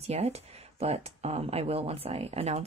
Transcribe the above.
yet, but I will once I announce.